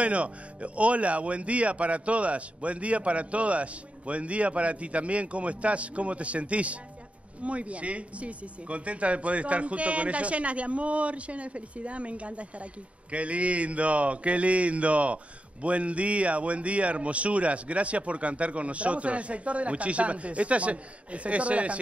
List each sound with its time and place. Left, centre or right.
0.0 s speech: right